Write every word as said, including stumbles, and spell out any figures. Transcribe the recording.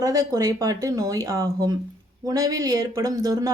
புரத குறைபாட்டு நோய் ஆகும். உணவில் ஏற்படும் துர்நா.